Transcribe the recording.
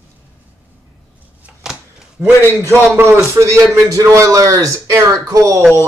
Winning combos for the Edmonton Oilers, Eric Cole